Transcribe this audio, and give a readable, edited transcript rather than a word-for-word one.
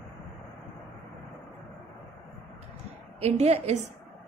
India is